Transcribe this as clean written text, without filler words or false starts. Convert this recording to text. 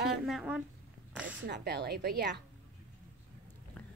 In that one? It's not ballet, but yeah.